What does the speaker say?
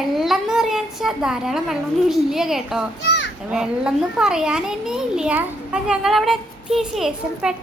വെള്ളം എന്ന് പറയാന്ന് വെച്ചാൽ ധാരാളം വെള്ളമൊന്നും ഇല്ല കേട്ടോ. വെള്ളം എന്ന് പറയാൻ തന്നെ ഇല്ല. ഞങ്ങളവിടെ എത്തിയ ശേഷം.